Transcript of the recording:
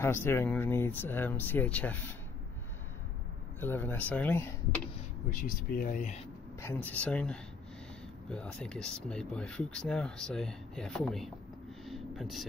Power steering needs CHF 11S only, which used to be a Pentasone, but I think it's made by Fuchs now, so yeah, for me, Pentasone.